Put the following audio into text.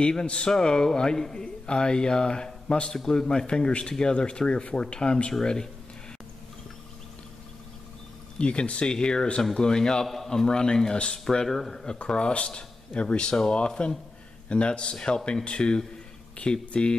Even so, I must have glued my fingers together 3 or 4 times already. You can see here as I'm gluing up, I'm running a spreader across every so often, and that's helping to keep